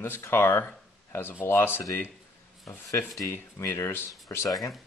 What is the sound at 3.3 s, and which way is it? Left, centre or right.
Speech, left.